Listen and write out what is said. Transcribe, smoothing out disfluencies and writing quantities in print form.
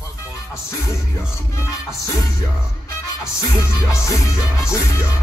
Así, cumbia, así, cumbia, así, cumbia, cumbia, cumbia.